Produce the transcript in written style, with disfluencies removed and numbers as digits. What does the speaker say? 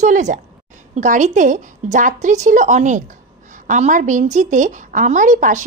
চলে যা। গাড়িতে যাত্রী ছিল অনেক। আমার বেঞ্চিতে আমারই পাশে।